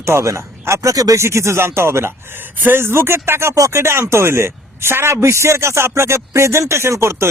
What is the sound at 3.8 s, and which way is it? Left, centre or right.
A man's voice, right.